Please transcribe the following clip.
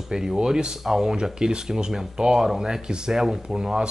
Superiores, aonde aqueles que nos mentoram, né, que zelam por nós.